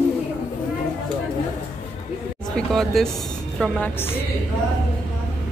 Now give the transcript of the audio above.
We got this from Max.